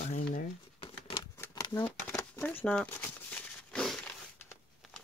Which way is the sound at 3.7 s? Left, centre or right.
Centre.